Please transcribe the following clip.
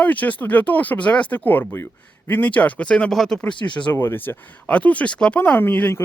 Чисто для того, щоб завести корбою. Він не тяжко, цей набагато простіше заводиться. А тут щось з клапанами мені лінько.